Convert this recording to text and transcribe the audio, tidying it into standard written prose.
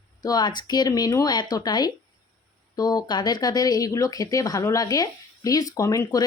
তো আজকের মেনু এতটাই। তো কাদের কাদের এইগুলো খেতে ভালো লাগে প্লিজ কমেন্ট করে।